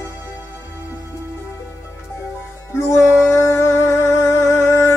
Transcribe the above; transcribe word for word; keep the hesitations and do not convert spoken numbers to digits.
Loin.